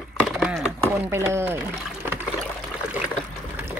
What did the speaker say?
คนไปเลย